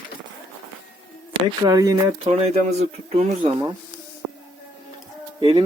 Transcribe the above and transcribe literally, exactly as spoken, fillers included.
Tekrar yine tornavidamızı tuttuğumuz zaman elim